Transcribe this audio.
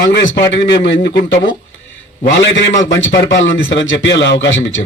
కాంగ్రెస్ పార్టీని మేము ఎన్నుకుంటాము, వాళ్ళైతేనే మాకు మంచి పరిపాలన అందిస్తారని చెప్పి అలా అవకాశం ఇచ్చారు.